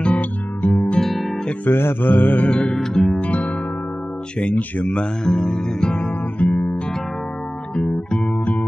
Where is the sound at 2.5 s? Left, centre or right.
Centre.